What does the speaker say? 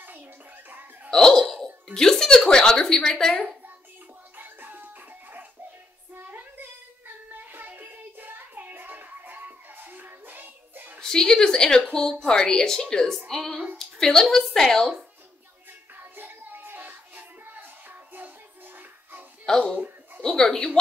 Oh, you see the choreography right there? She is just in a cool party and she just feeling herself. Oh, girl, you